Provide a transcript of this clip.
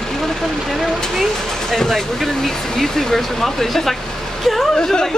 Do you want to come to dinner with me? And like, we're gonna meet some YouTubers from Auckland. She's like, yeah. She's like,